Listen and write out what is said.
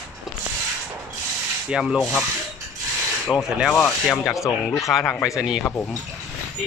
เตรียมลงครับ ลงเสร็จแล้วก็เตรียมจัดส่งลูกค้าทางไปรษณีย์ครับผม